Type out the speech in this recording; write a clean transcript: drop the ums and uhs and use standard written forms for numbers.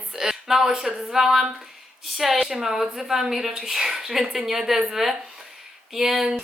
Mało się odezwałam. Dzisiaj się mało odzywam i raczej się już więcej nie odezwę, więc.